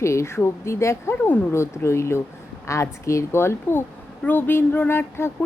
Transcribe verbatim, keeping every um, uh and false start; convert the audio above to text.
শেষ অবধি দেখার অনুরোধ রইল। আজকের গল্প রবীন্দ্রনাথ ঠাকুর।